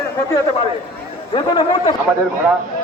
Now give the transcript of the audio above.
ক্ষতি হতে পারে যে কোনো মুহূর্তে। আমাদের ঘোড়া।